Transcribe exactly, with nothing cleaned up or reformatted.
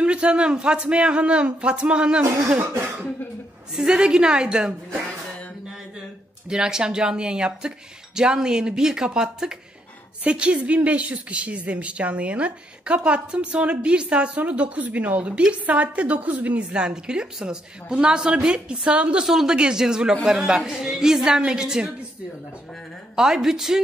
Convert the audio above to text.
Zümrüt Hanım, Fatma'ya Hanım, Fatma Hanım. Size de günaydın. Günaydın. Günaydın. Dün akşam canlı yayın yaptık. Canlı yayını bir kapattık. sekiz bin beş yüz kişi izlemiş canlı yayını. Kapattım, sonra bir saat sonra dokuz bin oldu. Bir saatte dokuz bin izlendik, biliyor musunuz? Bundan sonra bir, bir sağımda solumda gezeceğiniz vloglarımda. İzlenmek için. Çok istiyorlar. Ay bütün